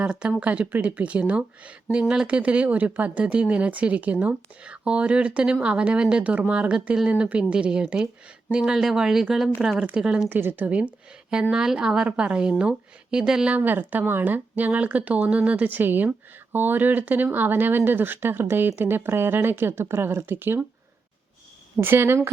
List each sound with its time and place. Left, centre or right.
0.0 s speech: centre
10.2 s speech: right; by 13.5 s centre
13.5 s speech: right
21.8 s speech: right